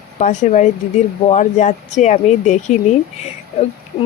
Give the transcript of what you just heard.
পাশের বাড়ির দিদির বর যাচ্ছে, আমি দেখিনি।